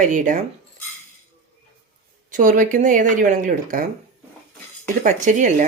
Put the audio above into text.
അരിയിടാം. ചോറ് വയ്ക്കുന്ന ഏതരി വേണമെങ്കിലും എടുക്കാം. ഇത് പച്ചരിയല്ല.